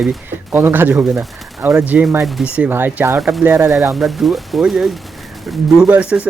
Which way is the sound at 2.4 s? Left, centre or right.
Centre.